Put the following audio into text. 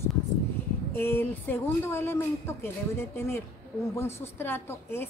El segundo elemento que debe de tener un buen sustrato es